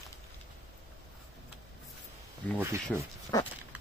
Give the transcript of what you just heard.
Вот еще.